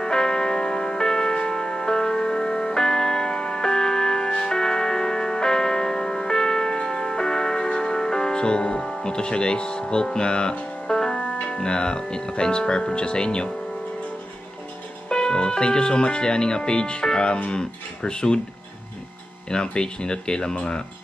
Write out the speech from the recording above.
So, mao to siya, guys. Hope nga naka-inspire po siya sa inyo. So, thank you so much diyan nga page, Pursued. Inang page nindot kay ilang mga.